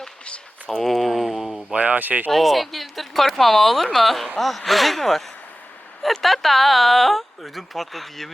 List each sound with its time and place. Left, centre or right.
0.8 s speech: centre
1.7 s speech: right
2.3 s speech: centre